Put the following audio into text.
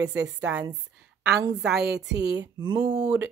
Resistance, anxiety, mood,